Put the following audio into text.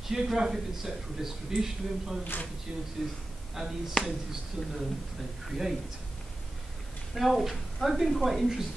Geographic and sectoral distribution of employment opportunities, and the incentives to learn that they create. Now, I've been quite interested